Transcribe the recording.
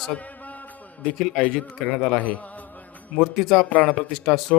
देखील आयोजित करण्यात आला आहे. मूर्तीचा प्राणप्रतिष्ठा सोहळा.